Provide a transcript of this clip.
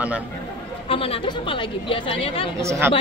Amanah. Amanah. Terus apa lagi? Biasanya kan sehat.